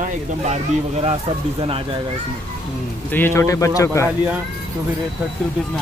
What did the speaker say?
एकदम बारबी वगैरह सब डिजाइन आ जाएगा इसमें। तो ये छोटे बच्चों का लिया तो फिर 30 रुपीज़ में।